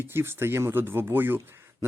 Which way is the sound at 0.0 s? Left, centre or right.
Right.